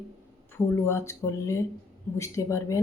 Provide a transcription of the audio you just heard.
Full watch করলে বুঝতে পারবেন।